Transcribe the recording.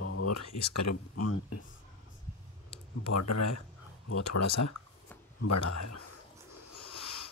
और इसका जो बॉर्डर है वो थोड़ा सा बड़ा है।